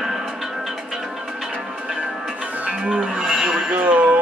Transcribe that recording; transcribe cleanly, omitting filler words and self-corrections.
Here we go.